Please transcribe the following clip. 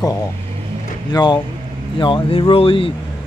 Alcohol. You know, and they really.